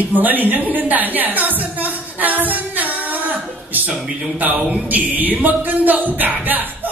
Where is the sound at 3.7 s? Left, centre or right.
Right.